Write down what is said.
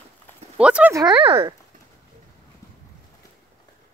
What's with her?